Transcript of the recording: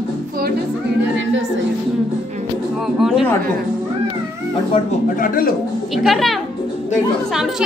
Photos video రెండు వస్తాయి. అటు అటు అటు అటు ఇక్కడ రా. సంశీ.